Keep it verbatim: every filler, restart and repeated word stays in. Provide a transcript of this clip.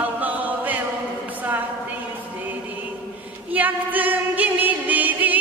Ve onun sahte yüzleri, yaktım gemileri.